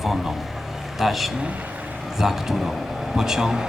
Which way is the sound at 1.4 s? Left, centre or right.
Centre.